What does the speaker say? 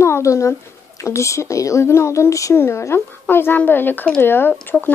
Uygun olduğunu düşünmüyorum. O yüzden böyle kalıyor. Çok.